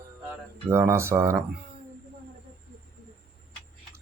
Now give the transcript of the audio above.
ഇതാണ് ആ സാധനം.